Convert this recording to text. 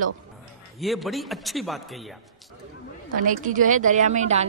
लो। ये बड़ी अच्छी बात कही आप। तो नेकी जो है दरिया में ही डाल।